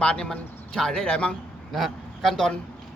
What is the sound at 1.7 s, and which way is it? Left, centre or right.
Speech, centre.